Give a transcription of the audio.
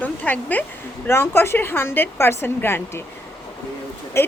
থাকবে, রং কষের 100% গ্যারান্টি।